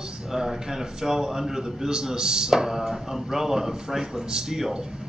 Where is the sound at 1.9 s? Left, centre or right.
Centre.